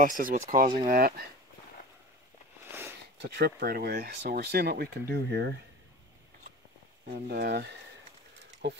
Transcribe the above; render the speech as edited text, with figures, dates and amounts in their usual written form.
Rust is what's causing that to trip right away. So we're seeing what we can do here, and hopefully.